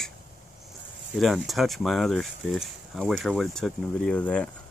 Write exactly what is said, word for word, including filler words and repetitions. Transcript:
It doesn't touch my other fish. I wish I would have taken a video of that.